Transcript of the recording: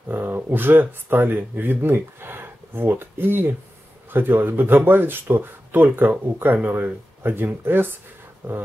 уже стали видны. Вот. И хотелось бы добавить, что только у камеры 1С.